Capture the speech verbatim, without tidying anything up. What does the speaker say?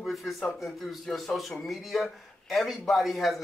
If it's something through your social media, everybody has a